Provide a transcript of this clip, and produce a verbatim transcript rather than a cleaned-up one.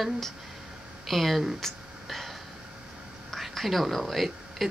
And I, I don't know, it, it.